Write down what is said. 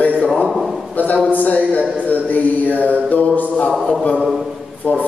Later on, but I would say that the doors are open for.